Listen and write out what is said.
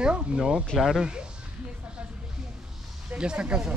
No, claro. Ya están cansados.